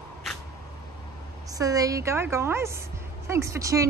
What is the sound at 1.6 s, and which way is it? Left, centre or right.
A woman's voice, centre.